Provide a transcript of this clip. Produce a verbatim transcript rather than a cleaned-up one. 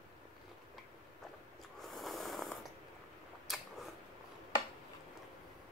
(no speech)